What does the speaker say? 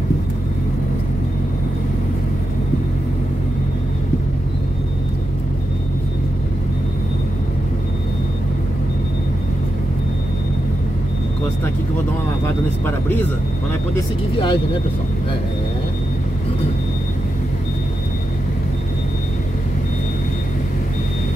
Encostar aqui que eu vou dar uma lavada nesse para-brisa pra nós poder seguir viagem, né, pessoal? É.